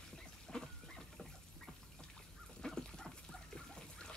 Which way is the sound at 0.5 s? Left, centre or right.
Centre.